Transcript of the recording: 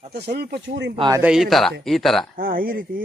ಅಥವಾ ಸ್ವಲ್ಪ ಚೂರು. ಅದೇ ಈ ತರ ಈ ತರ. ಹಾ, ಈ ರೀತಿ.